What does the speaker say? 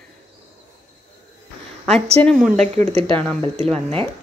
അച്ഛനും മുണ്ടൊക്കെ എടുത്തിട്ടാണ് അമ്പലത്തിൽ വന്നത്.